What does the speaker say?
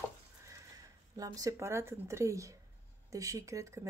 L-am separat în trei, deși cred că